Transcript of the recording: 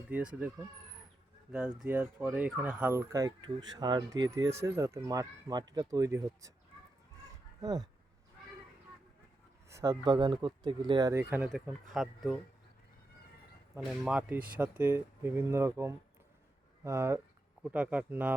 দিয়েছে দেখুন, গাছ দেওয়ার পরে এখানে হালকা একটু সার দিয়ে দিয়েছে যাতে মাটিটা তৈরি হচ্ছে। হ্যাঁ, ছাদ বাগান করতে গেলে আর এখানে দেখুন খাদ্য, মানে মাটির সাথে বিভিন্ন রকম কুটা কাটনা।